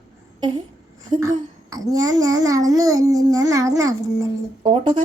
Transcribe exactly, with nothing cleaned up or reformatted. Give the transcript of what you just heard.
ഏ, അതെന്താ? അത് ഞാൻ ഞാൻ നടന്നു വരുന്നു, ഞാൻ നടന്നാ വരുന്നത്. ഓട്ടോക്കാരൻ.